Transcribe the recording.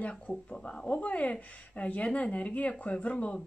Kupova. Ovo je jedna energija koja je vrlo